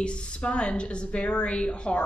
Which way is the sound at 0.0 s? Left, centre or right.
Left.